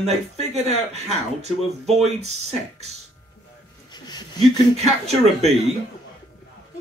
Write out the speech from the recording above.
They figured out how to avoid sex. You can capture a bee.